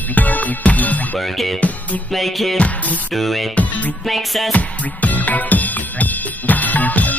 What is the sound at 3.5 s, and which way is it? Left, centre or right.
Music, left.